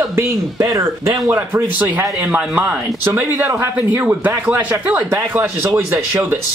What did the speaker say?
Up being better than what I previously had in my mind. So maybe that'll happen here with Backlash. I feel like Backlash is always that show that